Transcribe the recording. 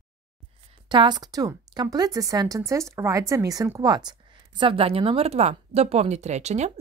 Task 2. Complete the sentences, write the missing words. Завдання номер 2. Доповніть речення,